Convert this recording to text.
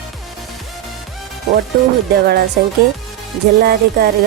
ಒಟ್ಟು ಹುದ್ದೆಗಳ ಸಂಖ್ಯೆ ಜಿಲ್ಲಾಧಿಕಾರಿಗಳ.